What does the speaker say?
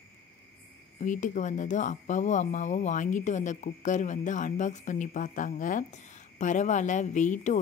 வீட்டுக்கு வந்ததும் அப்பாவும் அம்மாவும் வாங்கிட்டு வந்த குக்கர் வந்து அன்பாக்ஸ் பண்ணி பார்த்தாங்க. பரவாயில்ல, வெயிட்டு.